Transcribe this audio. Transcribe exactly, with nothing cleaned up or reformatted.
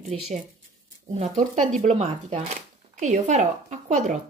Semplice, una torta diplomatica che io farò a quadrotto.